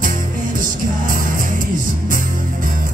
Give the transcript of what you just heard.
In the skies.